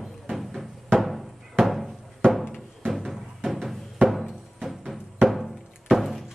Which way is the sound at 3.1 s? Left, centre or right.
Centre.